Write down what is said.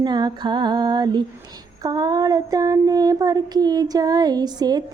ના ખાલી. કાળ તને ભરખી જાય.